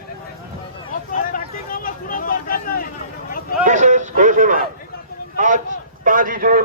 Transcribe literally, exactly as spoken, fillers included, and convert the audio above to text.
বিশেষ ঘোষণা, আজ পাঁচই জুন।